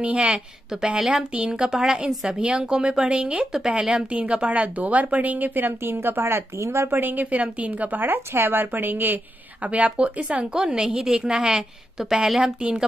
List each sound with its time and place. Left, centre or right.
0.0 s a woman's voice: right
6.5 s speech: right
7.0 s speech: right
9.7 s a woman's voice: right